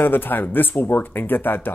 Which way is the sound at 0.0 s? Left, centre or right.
Left.